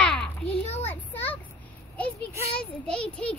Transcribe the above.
You know what sucks? Is because they take